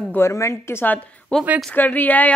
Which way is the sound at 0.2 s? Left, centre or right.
Left.